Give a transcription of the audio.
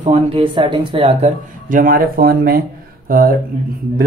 Phone की settings पे जाकर जो हमारे फ़ोन में।